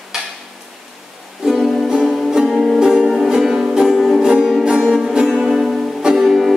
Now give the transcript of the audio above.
(no speech)